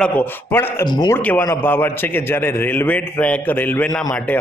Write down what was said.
બાળકો. પણ મૂળ કહેવાનો ભાવાર્થ છે કે જ્યારે રેલવે ટ્રેક રેલવેના માટે.